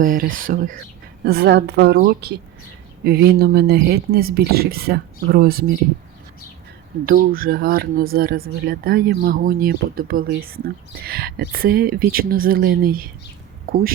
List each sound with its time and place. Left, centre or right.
0.0 s a woman's voice: right
7.0 s speech: right